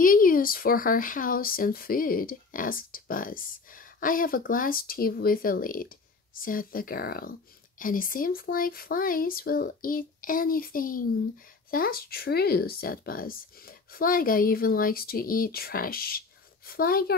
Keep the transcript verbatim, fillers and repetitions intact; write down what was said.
You use for her house and food? Asked Buzz. I have a glass tube with a lid, said the girl, and it seems like flies will eat anything. That's true, said Buzz. Fly Guy even likes to eat trash. Fly Guy.